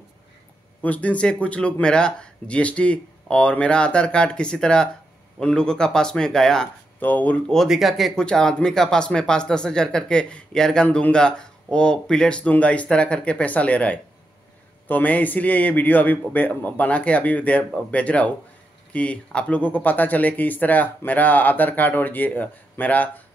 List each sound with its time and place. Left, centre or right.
0.8 s speech: centre
7.0 s speech: left
7.5 s speech: centre
8.3 s speech: centre